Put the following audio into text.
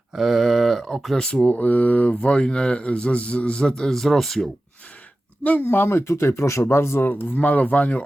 okresu wojny z Rosją. No, mamy tutaj, proszę bardzo, w malowaniu.